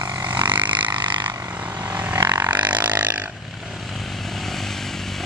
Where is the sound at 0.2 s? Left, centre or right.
Right.